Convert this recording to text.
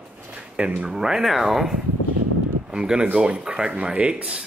And right now, I'm gonna go and crack my eggs.